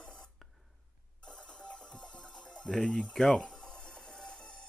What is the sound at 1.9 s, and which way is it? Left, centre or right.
Music, centre.